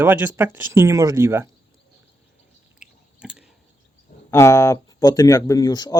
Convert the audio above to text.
Jest praktycznie niemożliwe. A po tym, jakbym już